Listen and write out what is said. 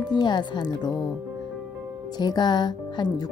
케니아산으로 제가 한